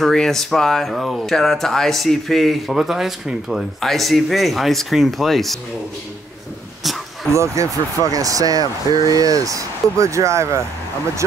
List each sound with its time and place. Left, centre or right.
0.0 s speech: centre
7.3 s speech: right